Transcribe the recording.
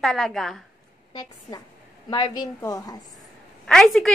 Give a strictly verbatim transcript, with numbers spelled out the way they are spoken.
Talaga. Next na. Marvin Cojas. Ay, si Kuya.